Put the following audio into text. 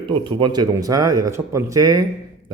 또 두 번째 동사, 얘가 첫 번째.